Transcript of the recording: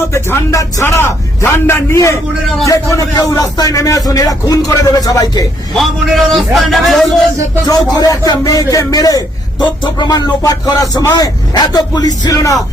ঝান্ডা ছাড়া, ঝান্ডা নিয়ে যে কোনো কেউ রাস্তায় নেমে আসুন, এরা খুন করে দেবে সবাইকে। মা বোনেরা রাস্তায় নেমে জোর করে একটা মেয়েকে মেরে তথ্য প্রমাণ লোপাট করার সময় এত পুলিশ ছিল না।